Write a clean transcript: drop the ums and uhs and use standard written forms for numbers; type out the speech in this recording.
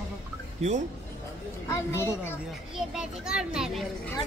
क्यों? और दो दो डाल दिया। ये बैठेगा और मैं बैठूंगा।